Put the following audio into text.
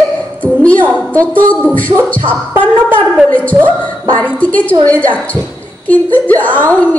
তুমি অন্তত 256 বার বলেছ বাড়ি থেকে চলে যাচ্ছ, কিন্তু যাওনি।